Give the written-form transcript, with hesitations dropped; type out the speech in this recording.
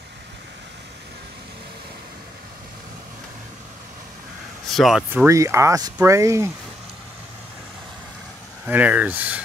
Saw 3 osprey. And there's